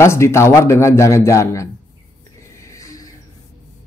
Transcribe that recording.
Ditawar dengan jangan-jangan.